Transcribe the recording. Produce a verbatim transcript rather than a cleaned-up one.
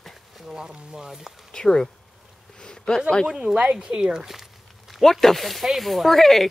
There's a lot of mud. True. But like, There's a wooden leg here. What the The table leg. frick?